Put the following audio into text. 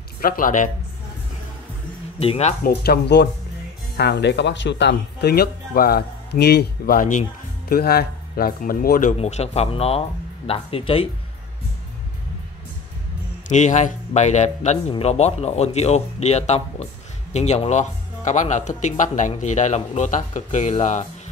Rất là đẹp. Điện áp 100V, hàng để các bác sưu tầm. Thứ nhất và nghi và nhìn. Thứ hai là mình mua được một sản phẩm nó đạt tiêu chí. Nghi hay, bày đẹp, đánh những robot, loa Onkyo, Diatone, những dòng loa. Các bác nào thích tiếng bass nặng thì đây là một đối tác cực kỳ là.